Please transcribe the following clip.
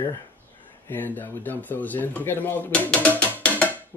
And we dump those in. We got them all. We